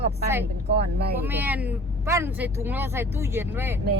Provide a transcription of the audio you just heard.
ก็ปั้นเป็นก้อนไว้ บ่แม่นปั้นใส่ถุงแล้วใส่ตู้เย็นไว้ แม่